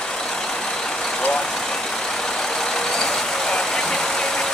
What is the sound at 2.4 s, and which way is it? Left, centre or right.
Vehicle, centre.